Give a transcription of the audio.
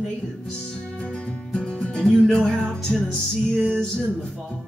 Natives. And you know how Tennessee is in the fall.